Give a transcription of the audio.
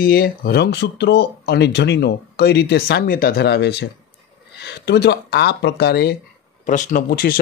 રંગસૂત્રો અને જનીનો કઈ રીતે સામ્યતા ધરાવે છે? તો મિત્રો, આ પ્રકારે પ્રશ્ન પૂછી.